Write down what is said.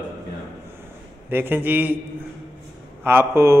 सकते हैं? देखें जी, आप।